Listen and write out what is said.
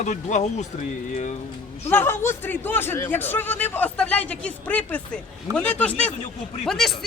Благоустрій. Благоустрій должен, якщо вони оставляють якісь приписи, вони должны, Нету никакого приписа. Вони ж.